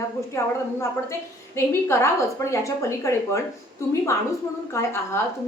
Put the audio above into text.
गोष्टी आवडतात म्हणून आपण ते नेहमी करावंच, पण याच्या पलीकडे पण तुम्ही माणूस म्हणून काय आहात, तुम्ही.